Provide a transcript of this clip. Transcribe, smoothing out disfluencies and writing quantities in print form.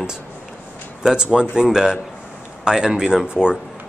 That's one thing that I envy them for.